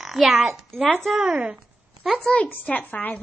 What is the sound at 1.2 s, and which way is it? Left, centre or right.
Speech, right.